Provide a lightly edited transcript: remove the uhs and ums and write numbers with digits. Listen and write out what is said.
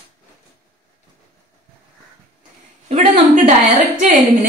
ഇവിടെ നമുക്ക് direct elimination.